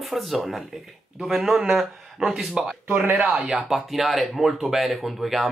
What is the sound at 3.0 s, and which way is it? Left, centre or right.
Speech, right.